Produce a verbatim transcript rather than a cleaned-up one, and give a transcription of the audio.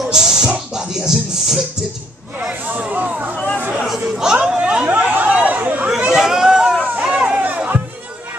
Somebody has inflicted you.